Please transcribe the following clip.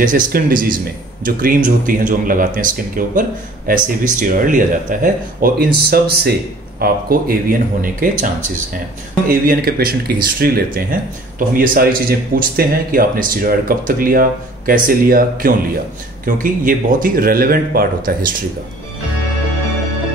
जैसे skin disease में जो क्रीम्स होती हैं जो हम लगाते हैं स्किन के ऊपर, ऐसे भी स्टीरॉयड लिया जाता है और इन सब से आपको एवीएन होने के चांसेस हैं। हम एवीएन के पेशेंट की हिस्ट्री लेते हैं तो हम ये सारी चीज़ें पूछते हैं कि आपने स्टीरॉयड कब तक लिया, कैसे लिया, क्यों लिया, क्योंकि ये बहुत ही रेलेवेंट पार्ट होता है हिस्ट्री का।